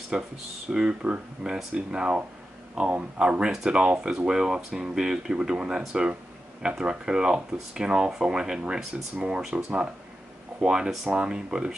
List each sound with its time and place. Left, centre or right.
0.1 s speech: centre